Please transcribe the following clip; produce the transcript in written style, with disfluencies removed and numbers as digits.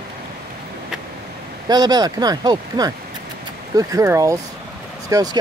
Bella, Bella, come on. Hope, come on. Good girls. Let's go, let's go.